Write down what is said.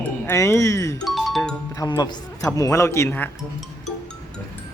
ไอ้ ทำแบบสับหมูให้เรากินฮะ